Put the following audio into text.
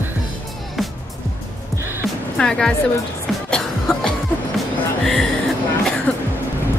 Alright guys, so we've just...